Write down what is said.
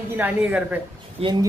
इनकी नानी के घर पे। ये इनकी।